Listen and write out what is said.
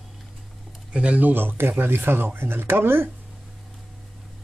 En el nudo que he realizado en el cable.